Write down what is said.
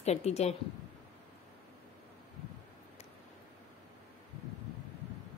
करती जाएं।